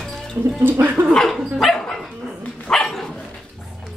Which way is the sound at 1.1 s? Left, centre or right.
Centre.